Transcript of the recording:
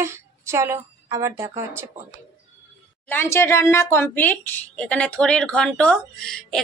চলো আবার দেখা হচ্ছে পরে। লাঞ্চের রান্না কমপ্লিট। এখানে থোড়ের ঘন্ট।